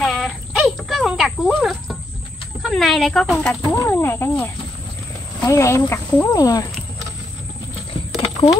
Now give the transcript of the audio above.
Ê, có con cà cuốn nữa. Hôm nay lại có con cà cuốn nữa nè cả nhà. Đây là em cà cuốn nè. Cà cuốn.